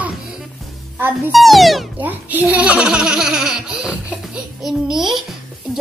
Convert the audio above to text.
Habis itu ya. Ini.